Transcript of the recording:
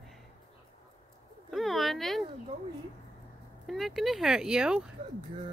Come on in. Go eat. I'm not going to hurt you. Good girl.